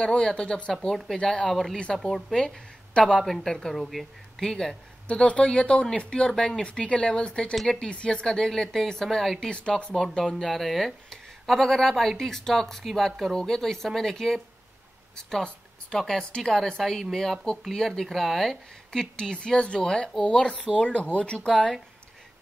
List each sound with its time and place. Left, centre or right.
0.0 s speech: centre
1.5 s speech: centre
5.0 s speech: left
7.5 s speech: centre
7.8 s speech: left
9.5 s speech: left
10.0 s speech: centre
18.9 s speech: centre